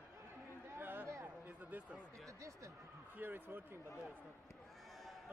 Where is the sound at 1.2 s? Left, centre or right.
Right.